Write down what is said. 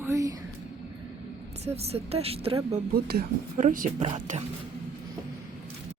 Це все теж треба буде розібрати.